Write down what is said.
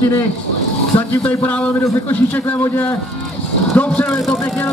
Zatím to vypadá velmi dobře, košíček ve vodě. Dopředu je to pěkně.